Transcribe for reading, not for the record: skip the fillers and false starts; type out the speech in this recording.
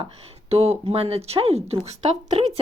То в мене чай вдруг став 30.